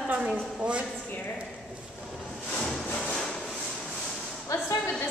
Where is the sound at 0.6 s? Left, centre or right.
Right.